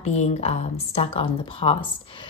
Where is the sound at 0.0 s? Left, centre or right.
Left.